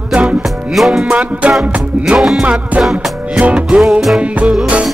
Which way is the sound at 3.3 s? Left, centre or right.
Centre.